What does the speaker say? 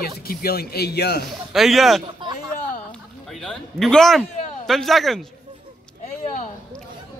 You have to keep yelling, "Hey, yeah." Hey, yeah. Are you done? Keep going. 10 seconds. Hey, yeah.